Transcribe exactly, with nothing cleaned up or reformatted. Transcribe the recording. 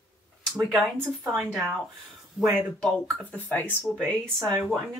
We're going to find out where the bulk of the face will be. So what I'm going